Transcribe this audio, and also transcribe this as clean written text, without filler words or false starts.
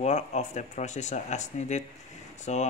Work of the processor as needed. So.